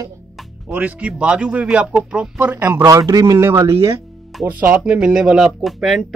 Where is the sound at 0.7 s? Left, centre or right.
Right.